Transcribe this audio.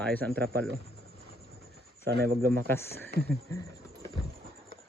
Ayos ang trapal oh. Sana wag lumakas.